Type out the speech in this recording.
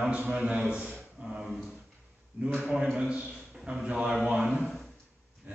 Announcement of new appointments come July 1.